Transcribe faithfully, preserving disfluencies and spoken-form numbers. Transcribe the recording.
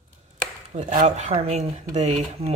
without harming the mold.